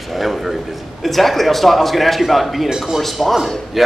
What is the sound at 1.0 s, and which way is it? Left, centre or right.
Speech, centre.